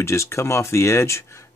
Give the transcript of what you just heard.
Just come off the edge.